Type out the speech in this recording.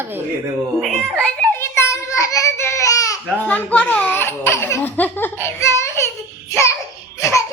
করিয়ে দেবো। স্নান করো।